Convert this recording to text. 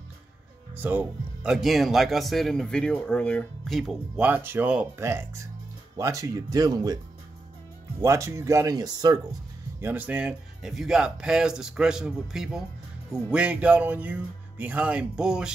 So again, like I said in the video earlier, people, watch y'all backs. Watch who you're dealing with. Watch who you got in your circles. You understand? If you got past discretions with people who wigged out on you behind bullshit,